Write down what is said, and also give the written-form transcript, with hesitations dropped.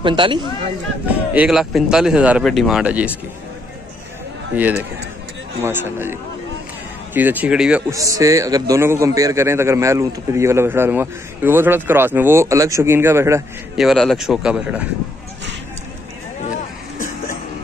45, 1,45,000 रुपये डिमांड है जी इसकी। ये देखें माशाल्लाह जी, चीज़ अच्छी खड़ी हुई है। उससे अगर दोनों को कंपेयर करें तो अगर मैं लूँ तो फिर ये वाला बछड़ा लूँगा, क्योंकि वो थोड़ा क्रॉस में, वो अलग शौकीन का बछड़ा है, ये वाला अलग शौक का बछड़ा है।